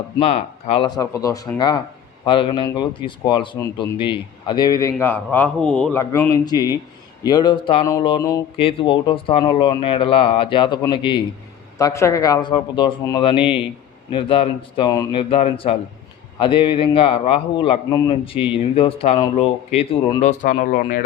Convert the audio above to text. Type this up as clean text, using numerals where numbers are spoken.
పద్మ కాలసర్పదోషంగా పరిగణనలో తీసుకోవాల్సి ఉంటుంది. అదేవిధంగా రాహువు లగ్నం నుంచి 7వ స్థానంలోనూ కేతు 1వ స్థానంలో ఉన్న యెడల ఆ జాతకునికి తక్షక కాలసర్పదోషం ఉన్నదని నిర్ధారించాలి. అదేవిధంగా రాహువు లగ్నం నుంచి 8వ స్థానంలో, కేతు 2వ స్థానంలో ఉన్న.